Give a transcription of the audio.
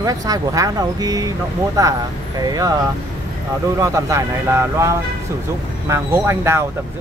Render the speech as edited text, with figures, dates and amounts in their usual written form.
Website của hãng nó ghi, nó mô tả cái đôi loa toàn giải này là loa sử dụng màng gỗ anh đào tẩm.